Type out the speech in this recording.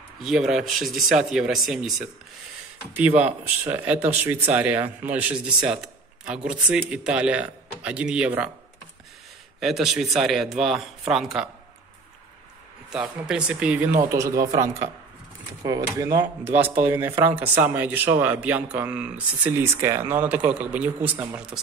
Евро 60, евро 70. Пиво, это Швейцария, 0,60. Огурцы, Италия, 1 евро. Это Швейцария, 2 франка. Так, ну, в принципе, и вино тоже 2 франка. Такое вот вино, 2,5 франка. Самое дешевое, бьянко сицилийское. Но оно такое, как бы невкусное, можно так.